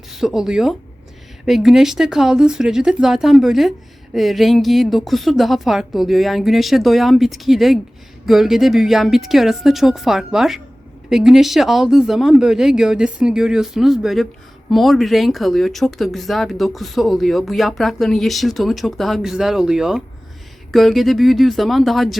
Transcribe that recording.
Oluyor. Ve güneşte kaldığı sürece de zaten böyle rengi, dokusu daha farklı oluyor. Yani güneşe doyan bitki ile gölgede büyüyen bitki arasında çok fark var. Ve güneşi aldığı zaman böyle gövdesini görüyorsunuz. Böyle mor bir renk alıyor. Çok da güzel bir dokusu oluyor. Bu yapraklarının yeşil tonu çok daha güzel oluyor. Gölgede büyüdüğü zaman daha